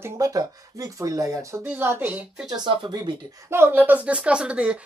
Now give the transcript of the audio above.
Nothing but a weak field ligand. So these are the features of VBT. Now let us discuss the